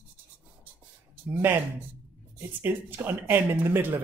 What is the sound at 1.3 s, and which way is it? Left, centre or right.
Speech, right.